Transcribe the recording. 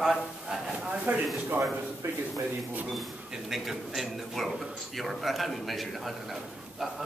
I've heard it described as the biggest medieval roof in Lincoln, in the world, Europe. How you measured it, I don't know.